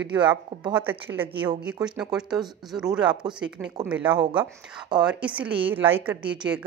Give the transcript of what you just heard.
Video आपको बहुत अच्छी लगी होगी, कुछ ना कुछ तो ज़रूर आपको सीखने को मिला होगा और इसलिए लाइक कर दीजिएगा।